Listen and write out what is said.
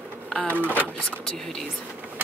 I've just got two hoodies.